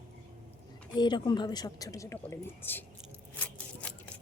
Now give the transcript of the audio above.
এইরকমভাবে সব ছোটো ছোটো করে নিচ্ছি।